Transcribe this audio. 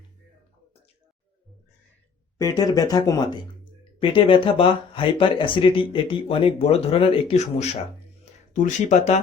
পেটের ব্যথা কমাতে। পেটে ব্যথা বা হাইপার অ্যাসিডিটি এটি অনেক বড় ধরনের একটি সমস্যা। তুলসী পাতা।